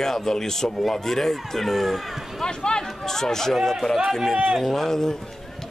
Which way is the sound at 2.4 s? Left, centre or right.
Left.